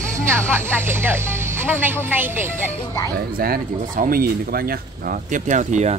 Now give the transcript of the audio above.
Nhỏ gọn và tiện lợi. Mua ngay hôm nay để nhận ưu đãi. Đấy, giá thì chỉ có 60.000 thôi các bác nhá. Đó, tiếp theo thì.